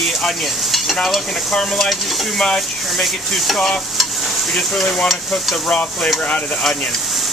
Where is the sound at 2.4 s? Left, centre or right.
Centre.